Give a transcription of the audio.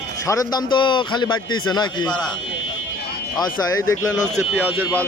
সারের দাম তো খালি বাড়তেইছে নাকি? আচ্ছা, এই দেখলেন হচ্ছে পেঁয়াজের বাজার।